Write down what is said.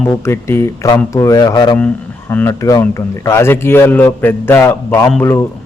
పెట్టి ట్రంప్ వ్యవహారం అన్నట్టుగా ఉంటుంది. రాజకీయాల్లో పెద్ద బాంబులు.